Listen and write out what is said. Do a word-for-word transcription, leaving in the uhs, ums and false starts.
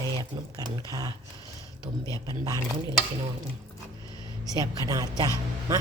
บๆน้ำกันค่ะ ต้มแบบบานๆเท่านี้แหละพี่น้อง แซ่บขนาดจ้ะมา